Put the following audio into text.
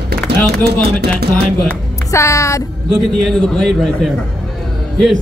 Well, no vomit that time, but sad. Look at the end of the blade right there. Here's